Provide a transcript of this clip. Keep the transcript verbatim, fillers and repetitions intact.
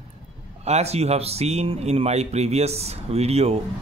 As you have seen in my previous video,